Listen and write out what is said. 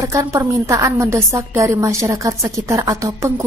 Berdasarkan permintaan mendesak dari masyarakat sekitar atau pengguna.